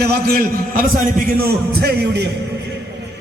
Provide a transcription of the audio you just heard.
വാക്കുകൾ അവസാനിപ്പിക്കുന്നു. ജയ് UDF.